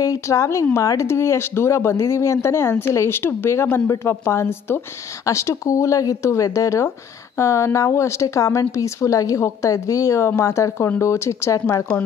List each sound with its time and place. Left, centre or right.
0.0 s speech: left
5.2 s speech: left